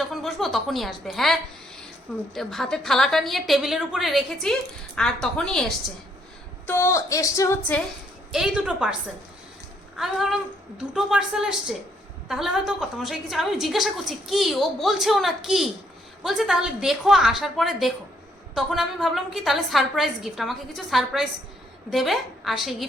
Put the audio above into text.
যখন বসবো তখনই আসবে। হ্যাঁ, ভাতের থালাটা নিয়ে টেবিলের উপরে রেখেছি আর তখনই এসছে। তো এসছে হচ্ছে এই দুটো পার্সেল। আমি ভাবলাম দুটো পার্সেল এসছে, তাহলে হয়তো কত মশাই কিছু। আমি জিজ্ঞাসা করছি কি, ও বলছেও না কি, বলছে তাহলে দেখো, আসার পরে দেখো। তখন আমি ভাবলাম কি তাহলে সারপ্রাইজ গিফট, আমাকে কিছু সারপ্রাইজ দেবে আর সেই গিফট।